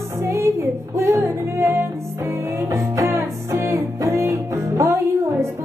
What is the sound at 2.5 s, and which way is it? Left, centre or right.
Music, right.